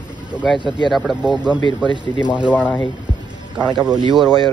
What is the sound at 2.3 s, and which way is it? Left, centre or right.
Speech, centre.